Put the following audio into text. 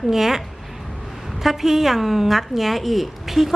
แงะ ถ้าพี่ยังงัดแงะอีก พี่ก็